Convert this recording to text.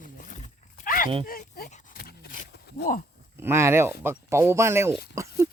ว้า มาแล้วบักเป่ามาแล้ว